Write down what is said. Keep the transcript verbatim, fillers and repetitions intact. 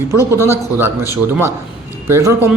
દીપડો પોતાના ખોરાકની શોધમાં પેટ્રોલ પંપ.